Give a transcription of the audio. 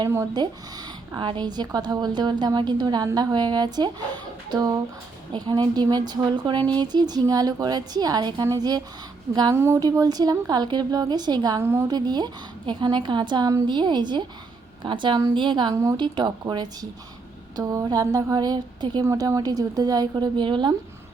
মধ্যে। আর এই যে কথা বলতে বলতে আমার কিন্তু রান্না হয়ে গেছে। তো এখানে ডিমের ঝোল করে নিয়েছি, ঝিঙে আলু করেছি। আর এখানে যে গাংমৌটি বলছিলাম কালকের ব্লগে, সেই গাংমৌটি দিয়ে এখানে কাঁচা আম দিয়ে, এই যে কাঁচা আম দিয়ে গাংমৌটি টক করেছি। তো রান্নাঘরের থেকে মোটামুটি যুদ্ধ জয় করে বেরোলাম।